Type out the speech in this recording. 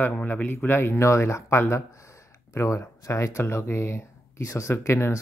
Como en la película y no de la espalda. Pero bueno, o sea, esto es lo que quiso hacer Kenner en